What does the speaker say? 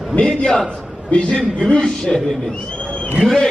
Midyat bizim gümüş şehrimiz. Yürek.